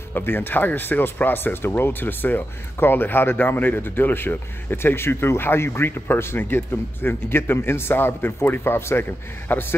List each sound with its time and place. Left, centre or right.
0.1 s speech: left